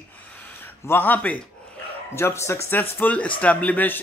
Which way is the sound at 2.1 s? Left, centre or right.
Left.